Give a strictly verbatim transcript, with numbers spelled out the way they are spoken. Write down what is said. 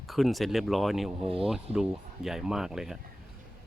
ขึ้นเสร็จเรียบร้อยนี่โอ้โหดูใหญ่มากเลยครับ